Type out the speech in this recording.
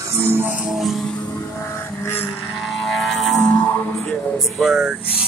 Galesburg.